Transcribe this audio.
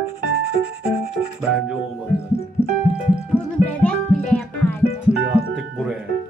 Bence olmadı zaten. Bunu bebek bile yapardı. Suyu attık buraya.